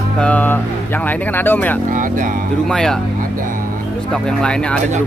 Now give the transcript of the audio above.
Ke yang lainnya kan ada Om ya? Ada. Di rumah ya? Ada. Stok yang lainnya ada di rumah.